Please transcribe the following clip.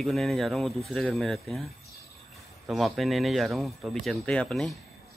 को लेने जा रहा हूँ, वो दूसरे घर में रहते हैं, तो वहाँ पे लेने जा रहा हूँ। तो अभी चलते हैं अपने।